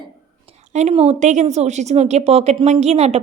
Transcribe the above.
അതിന്റെ മുഖത്തേക്കൊന്ന് സൂക്ഷിച്ച് നോക്കിയാൽ പോക്കറ്റ് മങ്കി എന്നാട്ടോ.